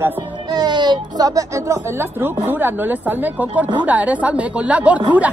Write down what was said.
Ey, sabe, entro en la estructura, no le salme con cordura, eres alme con la gordura.